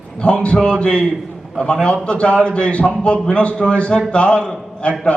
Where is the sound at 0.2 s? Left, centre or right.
Left.